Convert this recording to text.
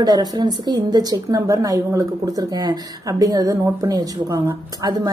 ரெஃபரன்ஸுக்கு இந்த check number நான் இவங்களுக்கு கொடுத்துருக்கேன் அப்படிங்கிறத நோட் பண்ணி வச்சுருக்காங்க. அது மாதிரி.